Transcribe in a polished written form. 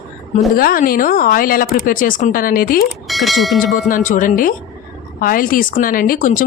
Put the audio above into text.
ముందుగా నేను ఆయిల్ ఎలా ప్రిపేర్ చేసుకుంటాను అనేది ఇక్కడ చూపించబోతున్నాను చూడండి. ఆయిల్ తీసుకున్నానండి. కొంచెం.